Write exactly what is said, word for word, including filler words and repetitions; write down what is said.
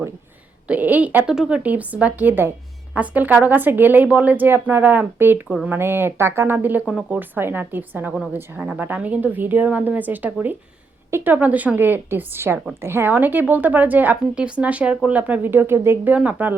তো এই এতটুকু টিপস বা কে দেয়? আজকাল কারো কাছে গেলেই বলে যে আপনারা পেড করুন, মানে টাকা না দিলে কোনো কোর্স হয় না, টিপস হয় না, কোনো কিছু হয় না। বাট আমি কিন্তু ভিডিওর মাধ্যমে চেষ্টা করি একটু আপনাদের সঙ্গে টিপস শেয়ার করতে। হ্যাঁ, অনেকেই বলতে পারে যে আপনি টিপস না শেয়ার করলে আপনার ভিডিও কেউ দেখবেও না, আপনার।